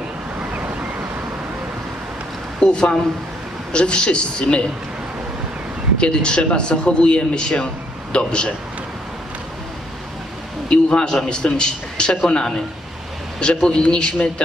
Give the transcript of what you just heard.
Ufam, że wszyscy my, kiedy trzeba, zachowujemy się dobrze. I uważam, jestem przekonany, że powinniśmy tę